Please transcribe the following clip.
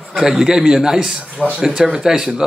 Okay, you gave me a nice interpretation.